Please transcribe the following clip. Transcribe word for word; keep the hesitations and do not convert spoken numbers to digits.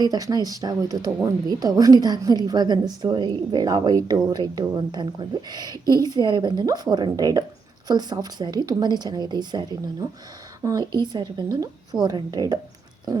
ತಕ್ಷಣ ಇಷ್ಟ ಆಗೋಯ್ತು, ತೊಗೊಂಡ್ವಿ. ತೊಗೊಂಡಿದ್ದಾದ್ಮೇಲೆ ಇವಾಗ ಅನ್ನಿಸ್ತು, ಬೇಡ ವೈಟು ರೆಡ್ಡು ಅಂತ ಅಂದ್ಕೊಂಡ್ವಿ. ಈ ಸ್ಯಾರಿ ಬಂದು four hundred, full soft sari, ತುಂಬಾ ಚೆನ್ನಾಗಿದೆ ಈ ಸ್ಯಾರಿನೂ. ಈ ಸ್ಯಾರಿ ಬಂದು ಫೋರ್ ಹಂಡ್ರೆಡು.